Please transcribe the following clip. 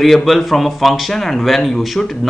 Variable from a function and when you should